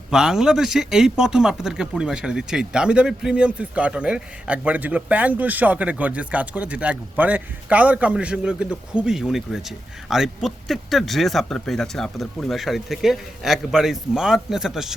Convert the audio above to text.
বাংলাদেশে এই প্রথম আপনাদেরকে পূর্ণিমা শাড়ি দিচ্ছে এই দামি দামি প্রিমিয়াম সুইস কটনের, একবারে যেগুলো প্যান্টগুলো সহকারে গর্জিয়াস কাজ করে, যেটা একবারে কালার কম্বিনেশনগুলো কিন্তু খুবই ইউনিক রয়েছে। আর এই প্রত্যেকটা ড্রেস আপনারা পেয়ে যাচ্ছেন আপনাদের পূর্ণিমা শাড়ি থেকে, একবারে স্মার্টনেস একটা।